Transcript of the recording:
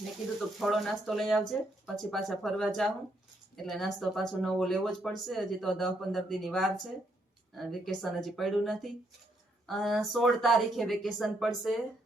મેં કીધું તો થોડો નાસ્તો લઈ આવજે, પછી પાછા ફરવા જાઉં, એટલે નાસ્તો પાછો નવો લેવો જ પડશે. હજી તો 10-15 દીની વાર છે, વેકેશન હજી પડ્યું નથી. 16 તારીખે વેકેશન પડશે.